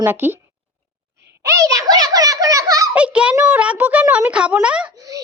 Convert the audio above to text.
নাকি? এই রাখো রাখো রাখো রাখো। এই কেন রাখবো কেন, আমি খাবো না?